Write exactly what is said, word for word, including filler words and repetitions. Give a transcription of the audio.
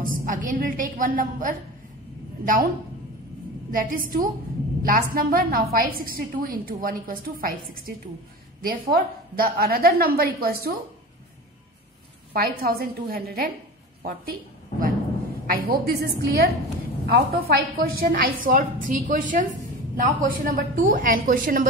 Again we'll take one number down, that is two, last number. Now five sixty-two into one equals to five sixty-two. Therefore, the another number equals to five thousand two hundred forty-one. I hope this is clear. Out of five questions, I solved three questions. Now question number two and question number